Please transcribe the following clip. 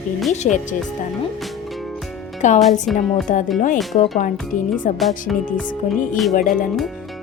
Share చేస్తాను. కావాల్సిన మోతాదులో ఎక్కువ క్వాంటిటీని సబ్బాక్షిని తీసుకుని ఈ వడలను